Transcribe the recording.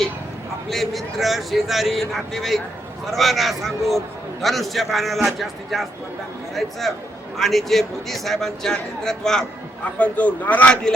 आपले मित्र, शेजारी, नातेवाईक सर्वांना सांगून धनुष्यबाणाला जास्तीत जास्त मतदान करायचं आणि जे मोदी साहेबांच्या नेतृत्वात आपण जो नारा दिला.